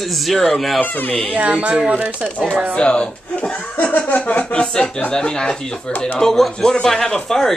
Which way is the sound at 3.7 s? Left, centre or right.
Left.